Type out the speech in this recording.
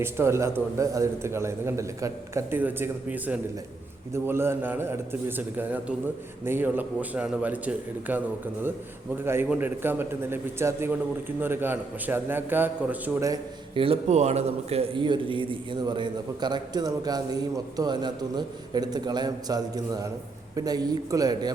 ഇഷ്ടമല്ലാത്തതുകൊണ്ട് അതെടുത്ത് കളയുന്നത് കണ്ടില്ലേ? കട്ട് ചെയ്ത് വെച്ചേക്കുന്ന പീസ് കണ്ടില്ലേ? ഇതുപോലെ തന്നെയാണ് അടുത്ത പീസ് എടുക്കുക. അതിനകത്തുനിന്ന് നെയ്യുള്ള പോർഷനാണ് വലിച്ച് എടുക്കാൻ നോക്കുന്നത്. നമുക്ക് കൈ കൊണ്ട് എടുക്കാൻ പറ്റുന്നില്ല, പിച്ചാത്തി കൊണ്ട് മുറിക്കുന്നവർ കാണും. പക്ഷേ അതിനേക്കാൾ കുറച്ചുകൂടെ എളുപ്പമാണ് നമുക്ക് ഈ ഒരു രീതി എന്ന് പറയുന്നത്. അപ്പോൾ കറക്റ്റ് നമുക്ക് ആ നെയ്യ് മൊത്തം അതിനകത്തുനിന്ന് എടുത്ത് കളയാൻ സാധിക്കുന്നതാണ്. പിന്നെ ഈക്വലായിട്ട് ഞാൻ